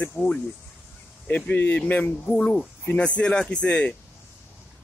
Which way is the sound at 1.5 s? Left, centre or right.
Left.